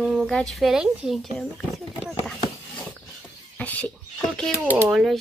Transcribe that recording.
Um lugar diferente, gente, eu nunca sei onde ela tá. Achei. Coloquei o óleo.